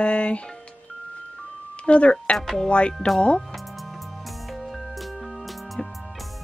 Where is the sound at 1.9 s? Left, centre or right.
Left.